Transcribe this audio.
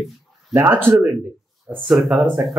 Natural అండి, అస్సలు colours ఎక్కడ.